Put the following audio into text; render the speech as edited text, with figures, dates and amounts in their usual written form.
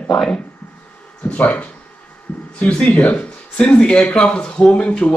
That's right. So you see here, since the aircraft is homing